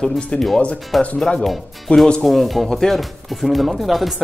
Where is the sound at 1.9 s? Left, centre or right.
Left.